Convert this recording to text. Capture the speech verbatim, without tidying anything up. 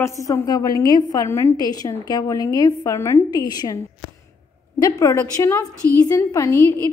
Process को हम क्या बोलेंगे? फर्मेंटेशन। क्या बोलेंगे? Fermentation. The production of cheese and paneer it.